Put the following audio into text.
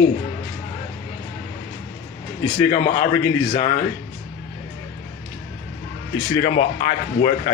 You see the kind of African design. You see the kind of artwork.